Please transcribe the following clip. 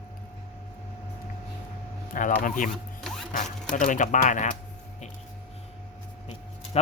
รอมันพิมพ์ ก็จะเป็นกลับบ้านนะครับ นี่ นี่แล้ว